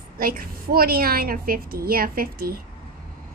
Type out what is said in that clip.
Like 49 or 50. Yeah, 50.